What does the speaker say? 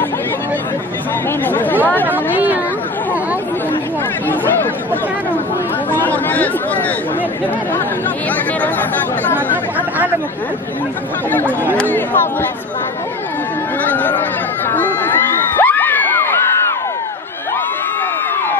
Oh, emang iya.